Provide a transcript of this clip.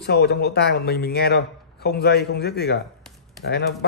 Sâu vào trong lỗ tai một mình mình nghe thôi, không dây không giết gì cả. Đấy, nó.